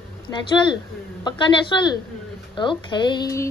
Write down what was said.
Natural, पक्का natural. Okay.